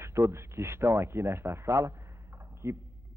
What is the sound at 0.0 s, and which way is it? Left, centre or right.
Speech, right.